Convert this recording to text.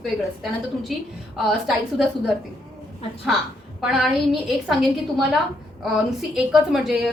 वेगळंच. त्यानंतर तुमची स्टाईल सुद्धा सुधारते. हां, पण आणि मी एक सांगेन की तुम्हाला नुसती एकच म्हणजे.